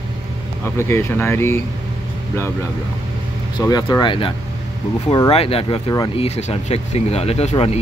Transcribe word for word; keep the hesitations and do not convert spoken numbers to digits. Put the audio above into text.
Application I D, blah blah blah. So we have to write that. But before we write that, we have to run E S Y S and check things out. Let us run